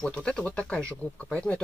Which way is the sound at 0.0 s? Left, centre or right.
Centre.